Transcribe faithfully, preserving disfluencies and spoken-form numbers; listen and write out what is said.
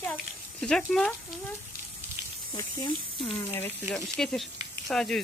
Sıcak. Sıcak mı? Hı hı. Bakayım. Hmm, evet sıcakmış. Getir. Sadece.